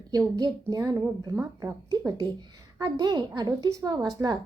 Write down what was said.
योग्य ज्ञान व ब्रह्मप्राप्ती होते. अध्याय 38वा वाचला.